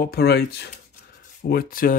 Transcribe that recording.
Cooperate with